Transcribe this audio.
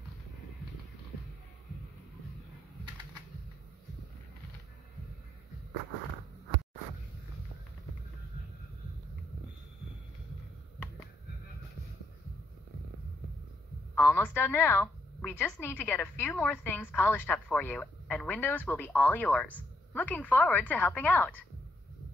Almost done now. We just need to get a few more things polished up for you, and Windows will be all yours. Looking forward to helping out.